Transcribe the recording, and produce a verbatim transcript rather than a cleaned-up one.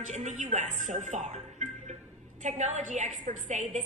In the U S so far. Technology experts say this.